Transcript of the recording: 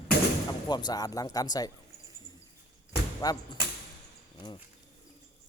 ทำความสะอาดหลังการใช้ ปั๊บ